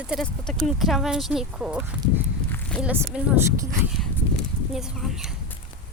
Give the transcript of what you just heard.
Teraz po takim krawężniku. Ile sobie nóżki nie złamię.